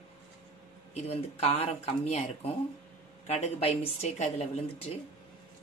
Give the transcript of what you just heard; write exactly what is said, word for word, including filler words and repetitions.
இது வந்து காரம் கம்மியாக இருக்கும். கடுகு பை மிஸ்டேக் அதில் விழுந்துட்டு.